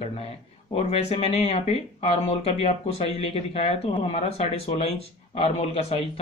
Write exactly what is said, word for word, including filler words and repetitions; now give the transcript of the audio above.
करना है। और वैसे मैंने यहाँ पे आर्मोल का भी आपको साइज लेके दिखाया है, तो हमारा साढ़े सोलह इंच आर्मोल का साइज था।